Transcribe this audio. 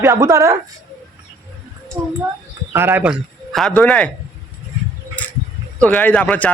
આબુ તારે? હા, રાય પાછું હાથ ધોઈ નાય. તો ગાઈઝ, આપણે ચા.